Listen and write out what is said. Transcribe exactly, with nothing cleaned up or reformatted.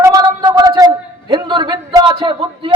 পরমানন্দ বলেছেন, হিন্দুর বিদ্যা আছে, বুদ্ধি।